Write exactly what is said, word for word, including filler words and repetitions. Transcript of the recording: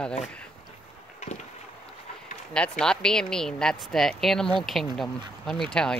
Other. And that's not being mean. That's the animal kingdom, let me tell you.